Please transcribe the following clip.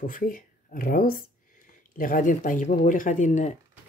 فيه الروز اللي غادي نطيبه هو اللي غادي.